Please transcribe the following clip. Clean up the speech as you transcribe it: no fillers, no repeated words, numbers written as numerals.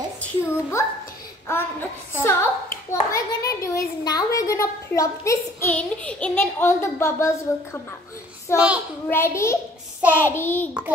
Tube. So what we're gonna do is now we're gonna plop this in and then all the bubbles will come out. So ready, steady, go.